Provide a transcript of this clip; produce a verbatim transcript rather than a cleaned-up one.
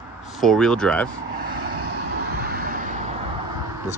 Four-wheel drive. This